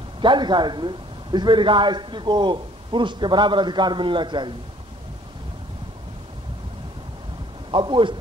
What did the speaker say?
क्या लिखा है इसमें? इसमें लिखा है स्त्री को पुरुष के बराबर अधिकार मिलना चाहिए। अब वो।